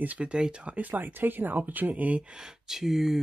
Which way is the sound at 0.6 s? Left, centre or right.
Right.